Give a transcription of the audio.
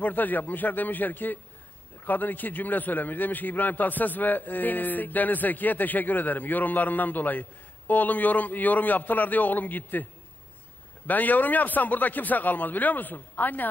Röportaj yapmışlar. Demişler ki kadın iki cümle söylemiş. Demiş ki İbrahim Tatlıses ve Deniz Seki'ye teşekkür ederim yorumlarından dolayı. Oğlum yorum yaptılar diye oğlum gitti. Ben yorum yapsam burada kimse kalmaz, biliyor musun? Anne.